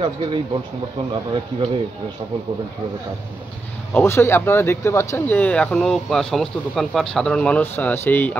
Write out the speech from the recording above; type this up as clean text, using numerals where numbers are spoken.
আজকের এই বন সমর্থন আপনারা কিভাবে সফল করবেন, কিভাবে কাজ করবেন? অবশ্যই আপনারা দেখতে পাচ্ছেন যে এখনও সমস্ত দোকানপাট, সাধারণ মানুষ সেই।